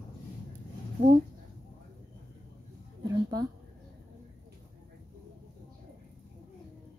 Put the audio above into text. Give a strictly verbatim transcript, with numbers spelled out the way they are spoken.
Oh. Meron pa?